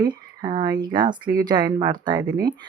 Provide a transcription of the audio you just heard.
ಈಗ sleeve join ಮಾಡ್ತಾಯಿದ್ದೀನಿ.